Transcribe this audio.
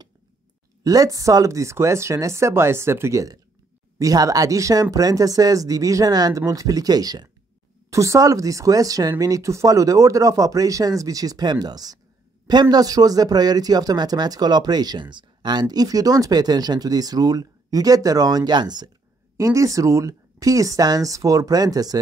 Let's solve this question step by step together. We have addition, parentheses, division, and multiplication. To solve this question, we need to follow the order of operations, which is PEMDAS. PEMDAS shows the priority of the mathematical operations, and if you don't pay attention to this rule, you get the wrong answer. In this rule, P stands for parenthesis.